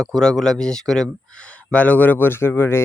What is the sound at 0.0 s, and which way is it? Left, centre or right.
Speech, centre.